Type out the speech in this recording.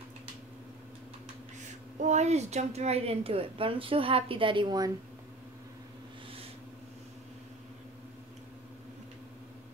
Oh, I just jumped right into it, but I'm so happy that he won.